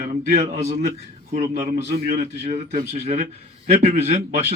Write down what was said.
Diğer azınlık kurumlarımızın yöneticileri, temsilcileri, hepimizin başı.